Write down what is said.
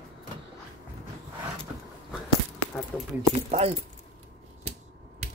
Cuarto principal.